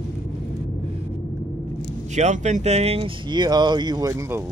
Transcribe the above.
Jumping things, you wouldn't believe.